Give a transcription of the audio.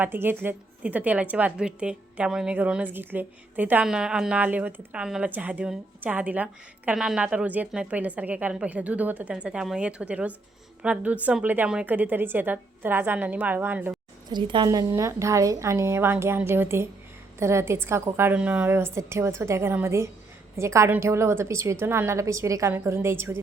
वाती घेतलेत, तिथं तेलाची वात भेटते, त्यामुळे मी घरूनच घेतले. तर इथं अण्णा अण्णा आले होते, तर अण्णाला चहा दिला, कारण अण्णा आता रोज येत नाहीत पहिल्यासारखे, कारण पहिलं दूध होतं त्यांचं, त्यामुळे येत होते रोज, पण आता दूध संपले त्यामुळे कधीतरीच येतात. तर आज अण्णांनी माळवं आणलं. तर इथं अण्णांनी ढाळे आणि वांगे आणले होते, तर तेच काकू काढून व्यवस्थित ठेवत होत्या घरामध्ये, म्हणजे काढून ठेवलं होतं पिशवीतून. अण्णाला पिशवी रिकामी करून द्यायची होती.